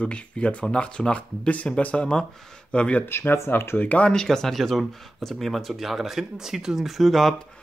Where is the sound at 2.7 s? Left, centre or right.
Left.